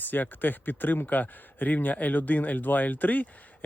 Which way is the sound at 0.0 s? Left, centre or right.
Left.